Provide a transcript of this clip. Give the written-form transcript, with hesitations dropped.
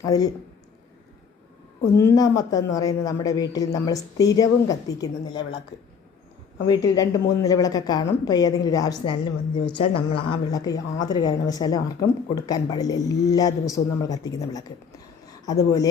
അതിൽ ഒന്നാമത്തെന്ന് പറയുന്നത് നമ്മുടെ വീട്ടിൽ നമ്മൾ സ്ഥിരവും കത്തിക്കുന്ന നിലവിളക്ക്. വീട്ടിൽ 2-3 നിലവിളക്കൊക്കെ കാണും. അപ്പോൾ ഏതെങ്കിലും ഒരു ആവശ്യത്തിനായാലും വന്ന് ചോദിച്ചാൽ നമ്മൾ ആ വിളക്ക് യാതൊരു കാരണവശാലും ആർക്കും കൊടുക്കാൻ പാടില്ല. എല്ലാ ദിവസവും നമ്മൾ കത്തിക്കുന്ന വിളക്ക്. അതുപോലെ.